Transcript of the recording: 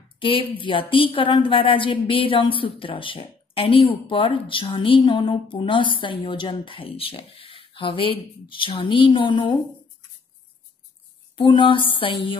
કે વ્યતિકરણ દ્વારા જે બે રંગસૂત્ર છે એની ઉપર જનીનોનું પુનઃ સંયોજન થાય છે. હવે જનીનોનું પુનઃ સંયોજન.